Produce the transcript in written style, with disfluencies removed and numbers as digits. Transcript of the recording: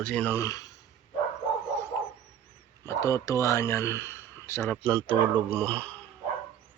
Sinong matutuwa niyan. Sarap ng tulog mo.